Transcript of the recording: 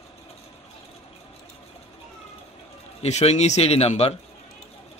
If showing ECID number.